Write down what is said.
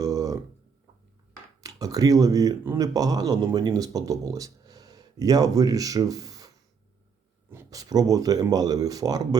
Акрилові, ну, непогано, але мені не сподобалось. Я вирішив спробувати емалеві фарби.